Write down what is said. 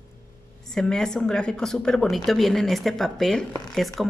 Se me hace un gráfico súper bonito. Viene en este papel que es como